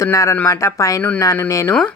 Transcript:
ఉన్నారనమాట. పైన ఉన్నాను నేను.